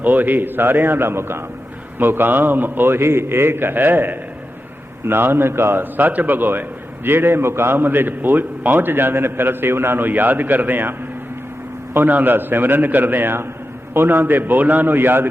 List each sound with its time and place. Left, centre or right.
0.0 s a man's voice: right
11.9 s a man's voice: right